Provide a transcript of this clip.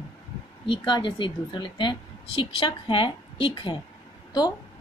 ईका जैसे दूसरा लिखते हैं, शिक्षक है, इक है, तो।